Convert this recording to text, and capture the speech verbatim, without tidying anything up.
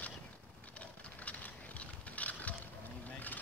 And you make it.